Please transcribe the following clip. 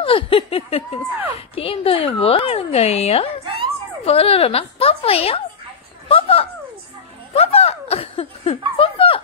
김도윤 뭐 하는 거예요? 뽀로로랑 뽀뽀해요? 뽀뽀! 뽀뽀! 뽀뽀!